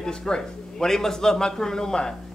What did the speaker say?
Disgrace. Well, they must love my criminal mind.